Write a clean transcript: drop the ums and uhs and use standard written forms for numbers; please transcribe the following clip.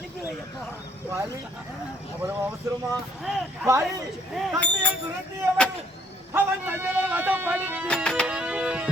அனுப்பி வையப்பா. வாலி, அவ்வளவு அவசரமா? வாலி, தம்பியை துரத்தியவன் அவன் தங்களை வசப்படுத்தி.